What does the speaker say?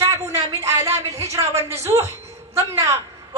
شعبنا من آلام الهجرة والنزوح ضمن.